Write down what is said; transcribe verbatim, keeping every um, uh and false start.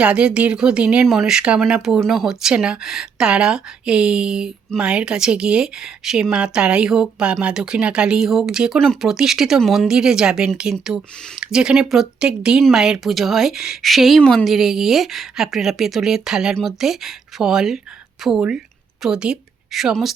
যাদের দীর্ঘদিনের মনস্কামনা পূর্ণ হচ্ছে না, তারা এই মায়ের কাছে গিয়ে, সে মা তারাই হোক বা মা দক্ষিণাকালী হোক, যে কোনো প্রতিষ্ঠিত মন্দিরে যাবেন, কিন্তু যেখানে প্রত্যেক দিন মায়ের পুজো হয় সেই মন্দিরে গিয়ে আপনারা পেতলের থালার মধ্যে ফল, ফুল, প্রদীপ সমস্ত।